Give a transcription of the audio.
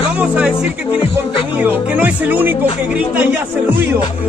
Vamos a decir que tiene contenido, que no es el único que grita y hace ruido.